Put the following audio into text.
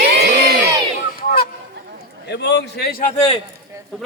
এবং সেই সাথে।